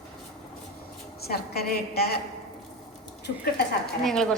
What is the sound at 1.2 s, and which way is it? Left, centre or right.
Speech, left.